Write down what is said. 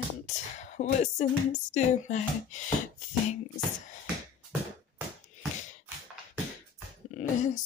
Listens to my things.